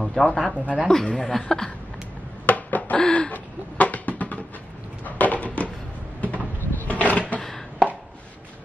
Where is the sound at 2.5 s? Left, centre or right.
Left.